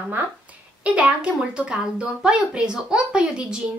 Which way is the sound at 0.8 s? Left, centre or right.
Centre.